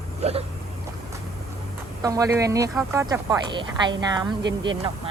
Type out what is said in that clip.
ตรงบริเวณนี้เขาก็จะปล่อยไอน้ำเย็นๆออกมา